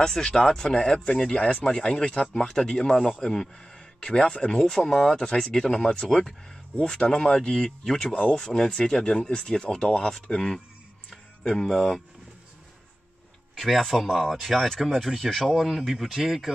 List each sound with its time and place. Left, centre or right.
0.0 s speech: centre
4.6 s speech: centre
13.6 s speech: centre